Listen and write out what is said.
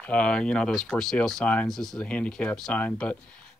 You know, those for sale signs. This is a handicap sign, but